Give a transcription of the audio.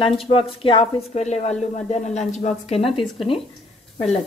Lunch బాక్స్కి ఆఫీస్కి వెళ్ళే వాళ్ళు మధ్యాహ్నం లంచ్ బాక్స్కైనా తీసుకుని వెళ్ళచ్చు.